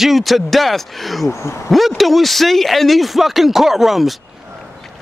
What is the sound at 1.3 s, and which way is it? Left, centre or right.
Speech, left.